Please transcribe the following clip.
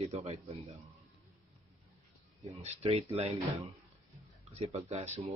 Dito kahit bandang yung straight line lang, kasi pagka